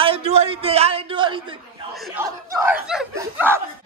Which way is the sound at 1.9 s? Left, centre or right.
Centre.